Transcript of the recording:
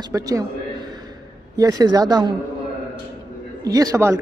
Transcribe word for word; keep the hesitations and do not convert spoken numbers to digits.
बच्चे हों या इससे ज़्यादा हों, ये सवाल।